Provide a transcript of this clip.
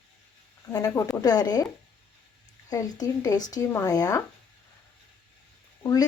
അങ്ങനെ കൂട്ടുകാരെ, ഹെൽത്തിയും ടേസ്റ്റിയുമായ ഉള്ളി.